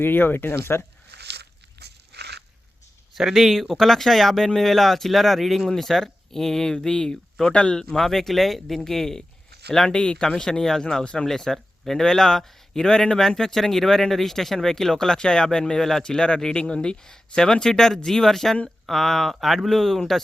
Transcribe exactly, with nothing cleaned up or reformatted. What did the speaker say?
Video పెట్టినాం sir. Sir, ఇది ఒక లక్ష యాభై ఎనిమిది వేల చిల్లర రీడింగ్ ఉంది సార్. ఇది టోటల్ మా వెహికలే. దీనికి ఎలాంటి కమిషన్ ఇవ్వాల్సిన అవసరం లేదు సార్. రెండు వేల ఇరవై రెండు మ్యానుఫ్యాక్చరింగ్, ఇరవై రెండు రిజిస్ట్రేషన్ వెహికల్, ఒక లక్ష యాభై ఎనిమిది వేల చిల్లర రీడింగ్ ఉంది. Seven seater G version, AdBlue ఉంటుంది.